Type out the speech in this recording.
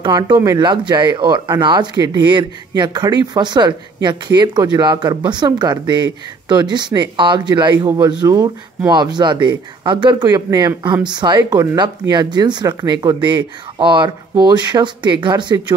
कांटों में लग जाए और अनाज के ढेर या खड़ी फसल या खेत को जलाकर भस्म कर दे, तो जिसने आग जलाई हो वह ज़रूर मुआवजा दे। अगर कोई अपने हमसाए को नकद या जिन्स रखने को दे और वो उस शख्स के घर से।